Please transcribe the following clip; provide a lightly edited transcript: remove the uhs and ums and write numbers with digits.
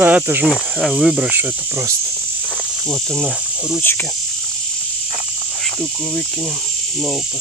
А это же мы выброшу это просто. Вот она, ручки. Штуку выкинем, новую.